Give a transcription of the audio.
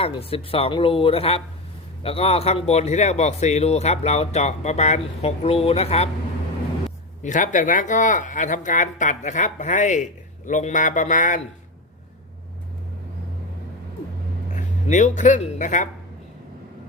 าง 12 รูนะครับ แล้วก็ข้างบนที่แรกบอก 4 รูครับ เราเจาะประมาณ 6 รูนะครับ นี่ครับ จากนั้นก็ทำการตัดนะครับ ให้ลงมาประมาณ นิ้วครึ่งนะครับ